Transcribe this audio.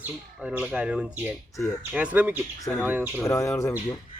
അതിനുള്ള കാര്യങ്ങളും ചെയ്യാൻ ഞാൻ ശ്രമിക്കും. പരമാവധി ഞങ്ങൾ ശ്രമിക്കും.